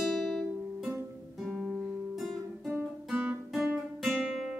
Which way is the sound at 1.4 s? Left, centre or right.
Centre.